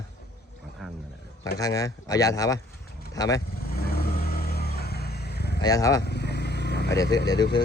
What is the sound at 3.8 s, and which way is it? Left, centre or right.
Vehicle, left.